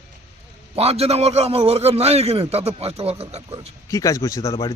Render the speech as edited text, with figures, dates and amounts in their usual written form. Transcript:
পাঁচজনা worker, আমার worker নাই এখানে, তাতে পাঁচটা ওয়ার্কার কাজ করেছে। কি কাজ করছে তারা বাড়ি?